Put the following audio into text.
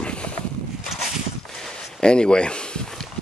Anyway.